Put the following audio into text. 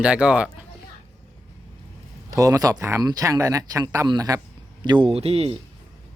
ใจก็ โทรมาสอบถามช่างได้นะ ช่างตั้มนะครับ อยู่ที่